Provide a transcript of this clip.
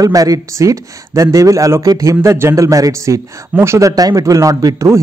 Merit seat, then they will allocate him the general merit seat. Most of the time it will not be true.